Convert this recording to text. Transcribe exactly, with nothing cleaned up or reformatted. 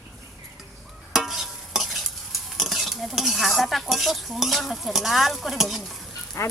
দেখুন ভাজাটা কত সুন্দর হয়েছে, লাল করে ভেজে নিচ্ছি।